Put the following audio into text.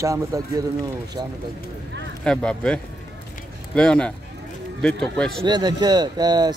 Siamo da dire no, siamo da dire. Vabbè. Leona, detto questo. Vedi che.